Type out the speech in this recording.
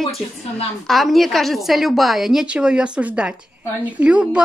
Хочется нам А мне кажется, любая, нечего ее осуждать. Любая.